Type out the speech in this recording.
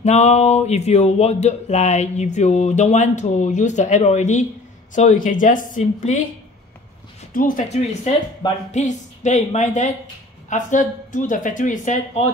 Now if you want, like if you don't want to use the app already, so you can just simply do factory reset, but please bear in mind that after do the factory reset, all